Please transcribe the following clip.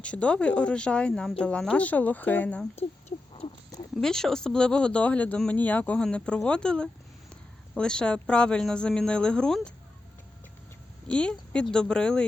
Чудовий урожай нам дала наша лохина. Більше особливого догляду ми ніякого не проводили, лише правильно замінили ґрунт і піддобрили.